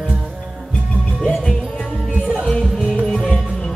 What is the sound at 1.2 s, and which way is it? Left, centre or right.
Music, centre.